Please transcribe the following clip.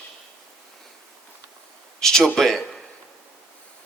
Щоби.